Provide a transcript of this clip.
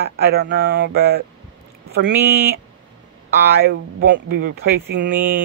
I don't know, but for me, I won't be replacing these.